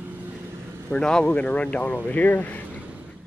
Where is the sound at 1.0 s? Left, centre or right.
Centre.